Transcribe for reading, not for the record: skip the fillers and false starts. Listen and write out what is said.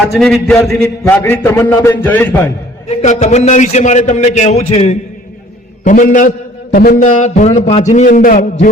પાંચની વિદ્યાર્થીની વાઘડી તમન્નાબેન જયેશભાઈ. એક આ તમન્ના વિશે મારે તમને કહેવું છે. તમન્ના ધોરણ 5ની અંદર જે.